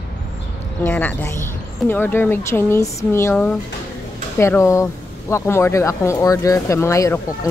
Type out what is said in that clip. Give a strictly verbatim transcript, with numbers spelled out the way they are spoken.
Nga na day. Ni-order mig Chinese meal pero wa ko mo order akong order kay mangayo ra ko.